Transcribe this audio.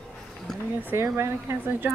I guess everybody has a job.